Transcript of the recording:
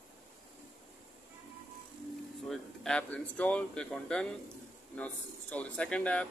So app is installed, click on done. Now install the second app.